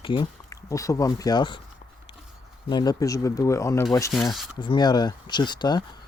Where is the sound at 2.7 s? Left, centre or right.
Centre.